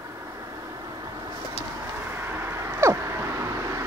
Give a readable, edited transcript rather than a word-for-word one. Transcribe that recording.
Jó.